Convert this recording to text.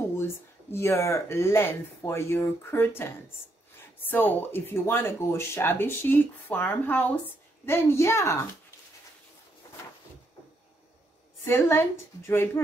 Choose your length for your curtains. So if you want to go shabby chic farmhouse, then yeah, Silent Drapery.